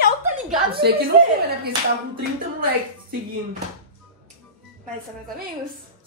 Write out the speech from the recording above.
Tá ligado? Eu sei que não foi, né? Porque você tava com 30 moleques seguindo. Mas são meus amigos.